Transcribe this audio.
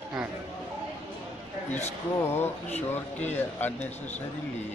हाँ। इसको छोड़ के अननेसेसरीली।